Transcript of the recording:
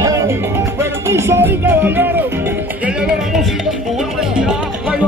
Permiso ahí, caballero, que llegó la música cubana.